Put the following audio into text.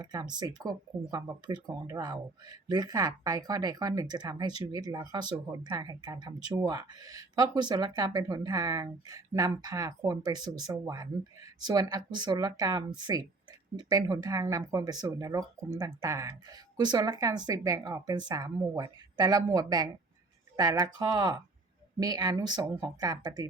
กรรม10ควบคุมความประพฤติของเรา หรือขาดไปข้อใดข้อหนึ่งจะทำให้ชีวิตเราเข้าสู่หนทางแห่งการทำชั่ว เพราะกุศลกรรมเป็นหนทางนำพาคนไปสู่สวรรค์ ส่วนอกุศลกรรม10เป็นหนทางนำคนไปสู่นรกขุมต่างๆ กุศลกรรม10แบ่งออกเป็น3หมวด แต่ละหมวดแบ่ง แต่ละข้อ มีอานิสงส์ของการปฏิ